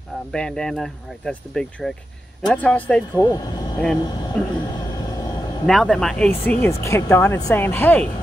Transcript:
Bandana, right, that's the big trick. And that's how I stayed cool. And now that my AC is kicked on, it's saying, hey,